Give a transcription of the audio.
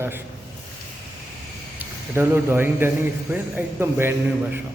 এটা হলো drawing dining space, একদম ব্র্যান্ড নিউ বাসা।